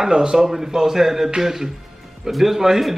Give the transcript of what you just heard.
I know so many folks had that picture, but this right here,